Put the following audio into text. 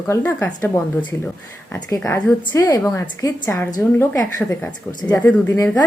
গতকাল না কাজটা বন্ধ ছিল, আজকে কাজ হচ্ছে এবং আজকে চারজন লোক একসাথে কাজ করছে, যাতে দুদিনের কাজ।